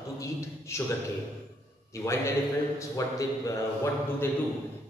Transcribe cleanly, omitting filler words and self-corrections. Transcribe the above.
To eat sugarcane. The wild elephants, what do they do?